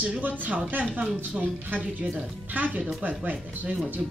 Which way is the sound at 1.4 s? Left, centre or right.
Right.